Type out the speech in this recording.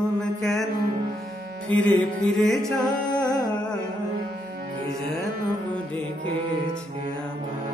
কেন ফিরে ফিরে যায়, কে যেন ডেকেছে।